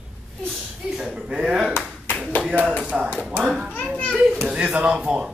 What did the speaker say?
Okay, prepare. To the other side. One. And this is a long form.